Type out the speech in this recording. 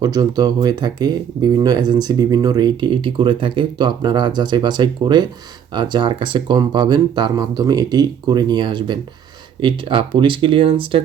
পর্যন্ত হয়ে থাকে। বিভিন্ন এজেন্সি বিভিন্ন রেটে এটি করে থাকে। তো আপনারা যাচাই বাছাই করে যার কাছে কম পাবেন তার মাধ্যমে এটি করে নিয়ে আসবেন। পুলিশ ক্লিয়ারেন্সটা।